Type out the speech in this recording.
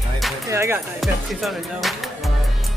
Yeah, I got Diet Pepsi, so no.